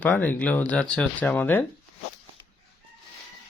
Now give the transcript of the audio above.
এগুলো যাচ্ছে হচ্ছে আমাদের।